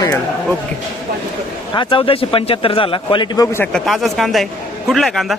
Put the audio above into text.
Okay, हा 1475 झाला. Quality बघू शकता, ताजाच कांदा आहे. कुठला आहे कांदा?